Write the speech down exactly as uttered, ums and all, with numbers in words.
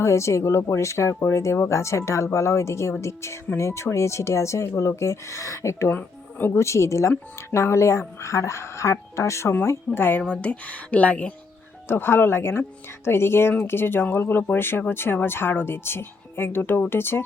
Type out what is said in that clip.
হয়েছে, এগুলো পরিষ্কার করে দেব। গাছের ডালপালাও এদিকে ওদিক মানে ছড়িয়ে ছিটিয়ে আছে, এগুলোকে একটু গুছিয়ে দিলাম, না হলে হাঁটার সময় গায়ের মধ্যে লাগে, তো ভালো লাগে না। তো এদিকে কিছু জঙ্গলগুলো পরিষ্কার করছি, আবার ঝাড়ও দিচ্ছি, এক দুটো উঠেছে।